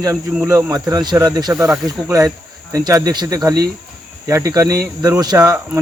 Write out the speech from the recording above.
आमची मुलं माथेरान शहर अध्यक्ष आता राकेश कोकळे आहेत, त्यांच्या अध्यक्षतेखाली या ठिकाणी दरवर्षी हा.